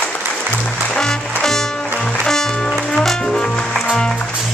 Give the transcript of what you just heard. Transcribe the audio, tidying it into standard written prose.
(no speech)